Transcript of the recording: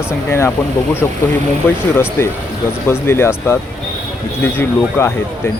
संख्येने आपण बघू शकतो, ही मुंबईची रस्ते गजबजलेले असतात. इथली जी लोकं आहेत.